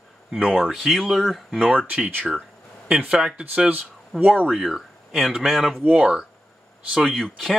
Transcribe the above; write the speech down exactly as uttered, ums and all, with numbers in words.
nor healer, nor teacher. In fact, it says warrior and man of war. So you can't.